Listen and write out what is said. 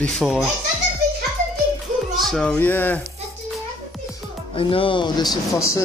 Before. So yeah, I know there's a